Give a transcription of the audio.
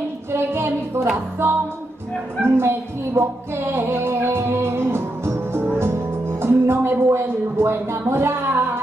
Entregué mi corazón, me equivoqué. No me vuelvo a enamorar.